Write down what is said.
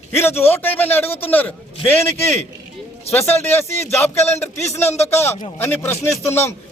ఈరోజు ఓటేయమని అడుగుతున్నారు. దేనికి? Special DSC job calendar తీసినందుక అని ప్రశ్నిస్తున్నాం.